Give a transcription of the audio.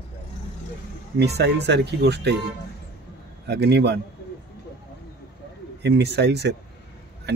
Missile सारखी गोष्ट आहे ही. अग्निबाण हे मिसाईल्स आहेत. आणि.